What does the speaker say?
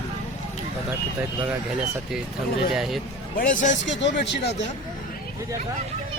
दाखवत आहेत बघा, घेण्यासाठी थांबलेले आहेत. बड़े साइज के दो बेडशीट आते हैं.